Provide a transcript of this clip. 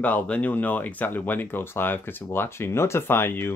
Bell, then you'll know exactly when it goes live because it will actually notify you.